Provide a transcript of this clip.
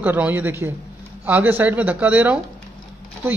कर रहा हूँ, ये देखिए आगे साइड में धक्का दे रहा हूँ तो।